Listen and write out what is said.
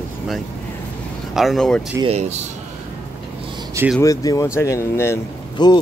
Man, I don't know where Tia is. She's with me one second and then poof.